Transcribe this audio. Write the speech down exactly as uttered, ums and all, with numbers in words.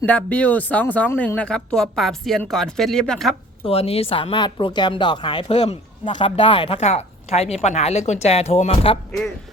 ดับเบิลยู สองสองหนึ่ง นะครับ ตัวปราบเซียนก่อน facelift นะครับ ตัวนี้สามารถโปรแกรมดอกหายเพิ่มนะครับได้ ถ้าใครมีปัญหาเรื่องกุญแจโทรมาครับ เอ๊ะ